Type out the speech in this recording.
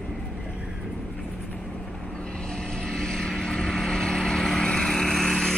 (no speech)